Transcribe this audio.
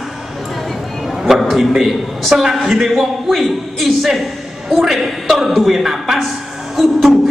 Werdine selagine wong kuwi isih urip tur duwe napas kudu.